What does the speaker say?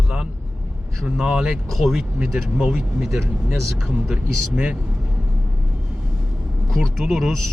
Lan şu nalet Covid midir, Movid midir, ne zıkımdır ismi. Kurtuluruz.